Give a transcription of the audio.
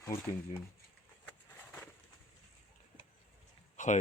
Гортензію. Хай.